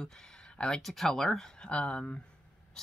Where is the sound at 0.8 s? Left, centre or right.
Centre.